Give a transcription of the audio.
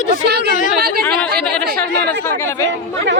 এটা শেষ না হলে স্যার গেলাবে।